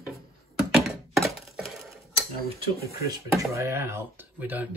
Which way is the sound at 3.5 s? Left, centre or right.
Centre.